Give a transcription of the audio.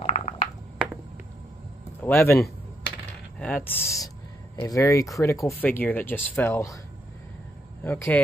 11. That's a very critical figure that just fell. Okay,